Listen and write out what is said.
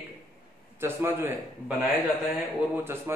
चश्मा जो है बनाया जाता है और वो चश्मा।